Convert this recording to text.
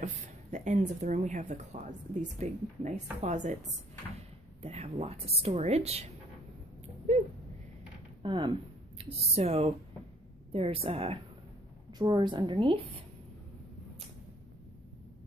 The ends of the room, we have the closet, these big, nice closets that have lots of storage. Woo. So there's drawers underneath.